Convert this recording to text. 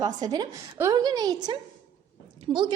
Bahsedelim. Örgün eğitim bugün